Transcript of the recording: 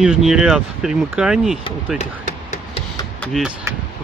Нижний ряд примыканий вот этих весь.